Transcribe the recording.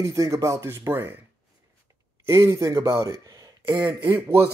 Anything about this brand. Anything about it. And it wasn't.